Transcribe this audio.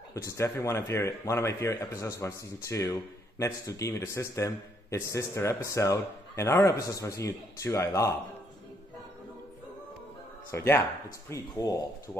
Which is definitely one of my favorite episodes from season 2, next to Game of the System, its sister episode, and our episodes from season 2 I love. So yeah, it's pretty cool to